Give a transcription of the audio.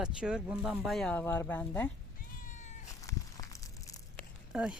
Açıyor. Bundan bayağı var bende. Ay.